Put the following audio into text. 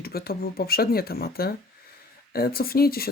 Liczby, to były poprzednie tematy. Cofnijcie się.